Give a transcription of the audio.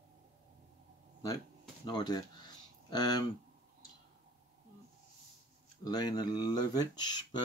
No, no idea. Lena Lovich,